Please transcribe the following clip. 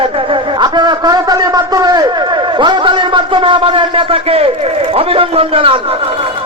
আপনারা করতালির মাধ্যমে আমাদের নেতাকে অভিনন্দন জানান।